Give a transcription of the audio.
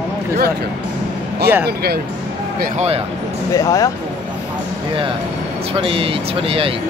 You reckon? Yeah. I'm going to go a bit higher. A bit higher? Yeah, 28.